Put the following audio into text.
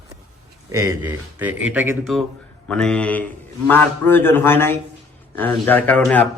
এই যে, তো এটা কিন্তু মানে মার প্রয়োজন হয় নাই, যার কারণে।